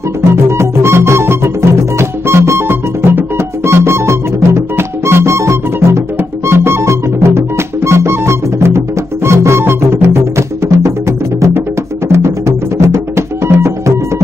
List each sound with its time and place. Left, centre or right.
0.5 s music: right